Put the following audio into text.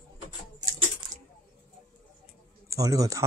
哦，呢個。